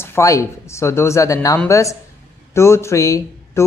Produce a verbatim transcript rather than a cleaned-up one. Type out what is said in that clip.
five. So those are the numbers two, three, two.